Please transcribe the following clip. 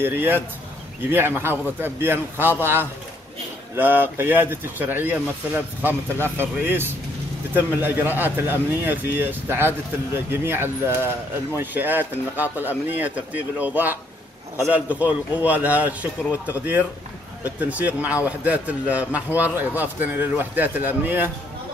المديريات جميع محافظة أبين خاضعة لقيادة الشرعية مثلة بفخامة الأخ الرئيس. تتم الإجراءات الأمنية في استعادة جميع المنشآت، النقاط الأمنية، ترتيب الأوضاع خلال دخول القوة. لها الشكر والتقدير بالتنسيق مع وحدات المحور إضافة إلى الوحدات الأمنية.